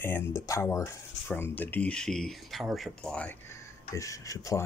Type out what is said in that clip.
And the power from the DC power supply is supplied.